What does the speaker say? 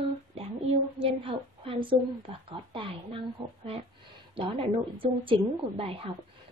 Đáng yêu, nhân hậu, khoan dung và có tài năng hội họa. Đó là nội dung chính của bài học.